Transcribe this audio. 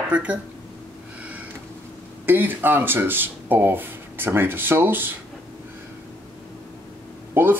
Paprika, 8 ounces of tomato sauce, olive